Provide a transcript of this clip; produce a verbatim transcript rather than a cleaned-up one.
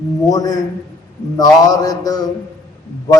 Muni Narad.